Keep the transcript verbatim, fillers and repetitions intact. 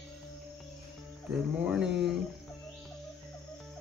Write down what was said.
Good morning.